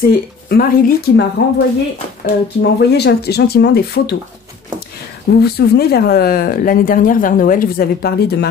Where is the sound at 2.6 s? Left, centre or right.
Left.